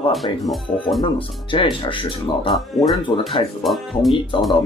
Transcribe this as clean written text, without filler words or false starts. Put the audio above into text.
娃被他们活活弄死了。这下事情闹大，五人组的太子帮统一遭到。